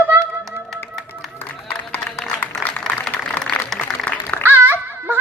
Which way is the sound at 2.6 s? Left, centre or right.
Centre.